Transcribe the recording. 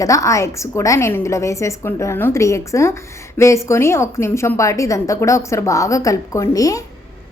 కదా, ఆ ఎగ్స్ కూడా నేను ఇందులో వేసేసుకుంటున్నాను. 3 ఎగ్స్ వేసుకొని ఒక నిమిషం పాటు ఇదంతా కూడా ఒకసారి బాగా కలుపుకోండి.